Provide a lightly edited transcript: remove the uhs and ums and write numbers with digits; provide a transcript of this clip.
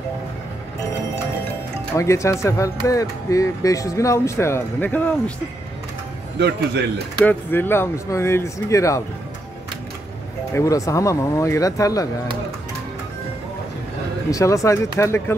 Ama geçen sefer de bir 500 bin almıştı herhalde. Ne kadar almıştık? 450. 450 almıştın. Onun 50'sini geri aldık. E burası hamam. Hamama giren terler yani. İnşallah sadece terle kalır.